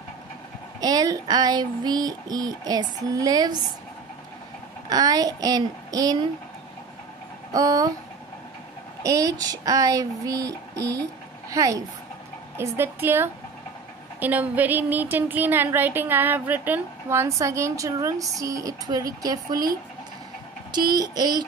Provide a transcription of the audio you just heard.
L-I-V-E-S, lives, I-N, in, a, H-I-V-E, hive. Is that clear? In a very neat and clean handwriting I have written. Once again, children, see it very carefully. T-H-E.